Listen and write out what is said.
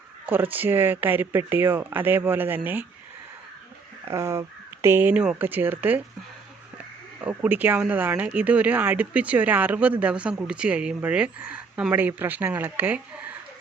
കുറച്ച് കരിപ്പെട്ടിയോ അതേപോലെ തന്നെ തേനും ഒക്കെ ചേർത്ത് കുടിക്കാവുന്നതാണ്. ഇതൊരു അടുപ്പിച്ച് ഒരു 60 ദിവസം കുടിച്ചു കഴിയുമ്പോൾ നമ്മുടെ ഈ പ്രശ്നങ്ങളൊക്കെ.